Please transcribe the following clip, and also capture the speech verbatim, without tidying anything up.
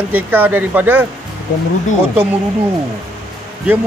Teka daripada Kota Marudu. Kota Marudu. Dia.